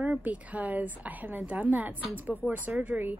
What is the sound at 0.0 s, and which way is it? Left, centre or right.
A woman's voice, right.